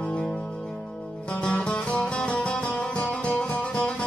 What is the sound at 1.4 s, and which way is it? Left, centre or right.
Music, left.